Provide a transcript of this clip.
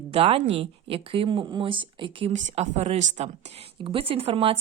Дані якимось аферистам. Якби ця інформація